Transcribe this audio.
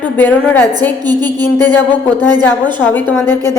একটু বেরোনোর আছে, কি কি কিনতে যাব, কোথায় যাব সবই তোমাদেরকে।